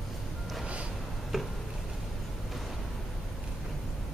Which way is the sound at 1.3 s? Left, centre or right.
Centre.